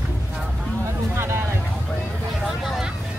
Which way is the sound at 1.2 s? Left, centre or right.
Right.